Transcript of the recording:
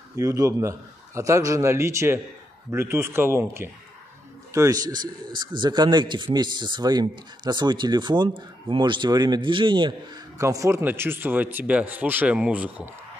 И удобно, а также наличие Bluetooth колонки. То есть, законнектив вместе со своим на свой телефон, вы можете во время движения комфортно чувствовать себя, слушая музыку.